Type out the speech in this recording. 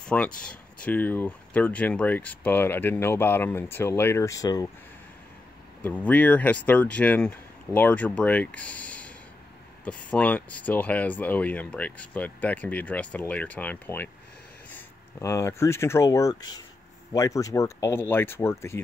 Fronts to third gen brakes, but I didn't know about them until later. So the rear has third gen larger brakes. The front still has the OEM brakes, but that can be addressed at a later time point. Cruise control works, wipers work, all the lights work, the heated